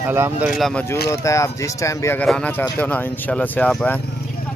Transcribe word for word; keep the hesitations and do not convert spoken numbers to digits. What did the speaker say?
अल्हम्दुलिल्लाह मौजूद होता है। आप जिस टाइम भी अगर आना चाहते हो ना, इंशाल्लाह से आप आएँ।